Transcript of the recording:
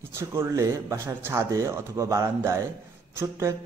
ইচ্ছে করলে বাসার ছাদে অথবা বারান্দায় ছোট্ট।